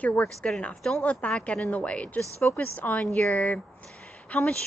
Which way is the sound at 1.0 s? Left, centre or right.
Centre.